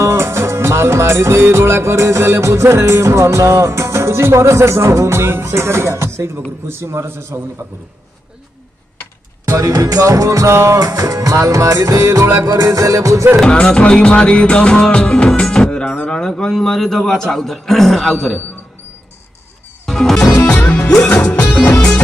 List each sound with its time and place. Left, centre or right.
0.0 s music: right
9.5 s music: right
13.4 s music: centre
17.3 s a man's voice: centre
19.9 s music: centre
20.3 s music: centre
21.7 s music: centre